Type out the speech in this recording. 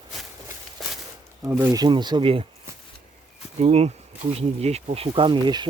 Obejrzymy sobie tu, później gdzieś poszukamy jeszcze.